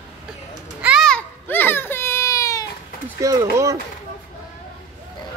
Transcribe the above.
You scared of the horse?